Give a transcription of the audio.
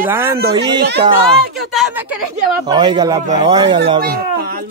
Dando, hija. No, es que ustedes me quieren llevar para Óigala, pues, óigala.